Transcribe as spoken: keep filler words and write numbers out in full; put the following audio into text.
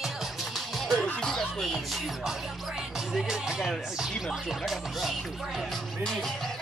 She do got square one in the email. You did get it? I got it. I emailed it to her, but I got the drive too.